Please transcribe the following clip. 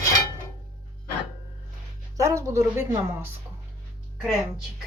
Зараз буду робити намазку. Кремчик.